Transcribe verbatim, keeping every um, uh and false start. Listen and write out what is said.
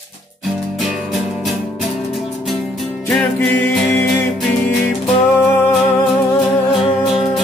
Cherokee people.